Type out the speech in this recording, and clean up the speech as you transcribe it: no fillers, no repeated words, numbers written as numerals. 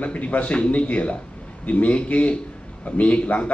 පිටිපස්සේ ඉන්නේ කියලා. ඉතින් මේකේ මේ ලංකා.